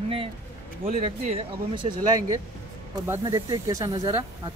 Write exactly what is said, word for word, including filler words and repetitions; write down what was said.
हमने गोली रख दी है, अब हम इसे जलाएंगे और बाद में देखते हैं कैसा नज़ारा आता।